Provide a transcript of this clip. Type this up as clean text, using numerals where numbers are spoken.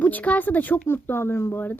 Bu çıkarsa da çok mutlu olurum bu arada.